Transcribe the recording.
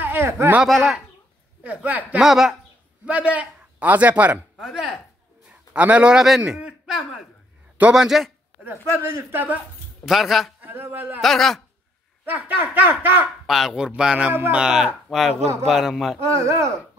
Ma bala. Ma ba. Az yaparım. Amel ora benni. Tobance. Tarka. Tarka. Vay kurbanım vay. Vay kurbanım vay.